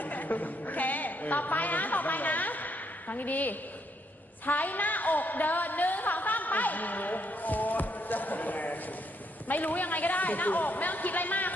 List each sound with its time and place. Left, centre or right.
0.0 s a woman's voice: left